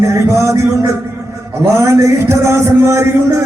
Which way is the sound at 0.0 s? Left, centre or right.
Right.